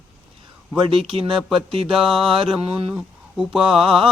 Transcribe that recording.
వడికిన పతిదారమును.